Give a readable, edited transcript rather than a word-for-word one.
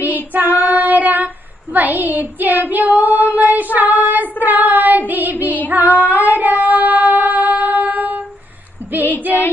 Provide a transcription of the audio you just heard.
ವಿಚಾರ ವೈದ್ಯ ವ್ಯೋಮ ಶಾಸ್ತ್ರಾದಿ ವಿಹಾರ. ದ್ವಿಜ.